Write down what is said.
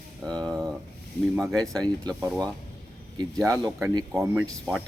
मी मागाही सांगितलं परवा की ज्या लोकांनी कॉमेंट्स.